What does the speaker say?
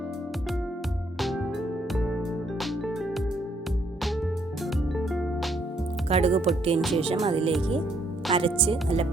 കടുക് പൊട്ടിയതിന് ശേഷം അതിലേക്ക് അരച്ച് നല്ല